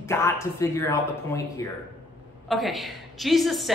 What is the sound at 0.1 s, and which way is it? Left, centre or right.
Speech, centre.